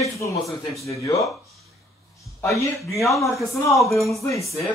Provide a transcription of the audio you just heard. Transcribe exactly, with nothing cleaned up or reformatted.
Tutulmasını temsil ediyor. Ayı dünyanın arkasına aldığımızda ise